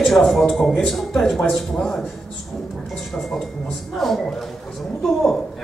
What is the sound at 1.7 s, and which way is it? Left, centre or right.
Speech, centre.